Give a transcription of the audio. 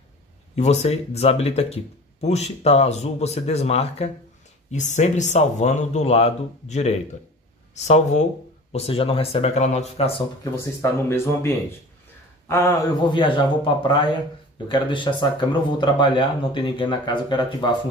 E você desabilita aqui. Push tá azul, você desmarca e sempre salvando do lado direito. Salvou, você já não recebe aquela notificação porque você está no mesmo ambiente. Ah, eu vou viajar, vou para a praia, eu quero deixar essa câmera, eu vou trabalhar, não tem ninguém na casa, eu quero ativar a função.